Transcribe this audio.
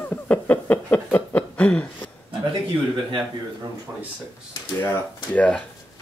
I think you would have been happier with room 26. Yeah. Yeah.